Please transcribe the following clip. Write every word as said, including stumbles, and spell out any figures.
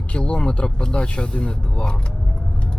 Кілометра, подача один і два.